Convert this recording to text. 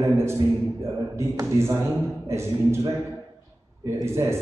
That's being designed as you interact? Is there a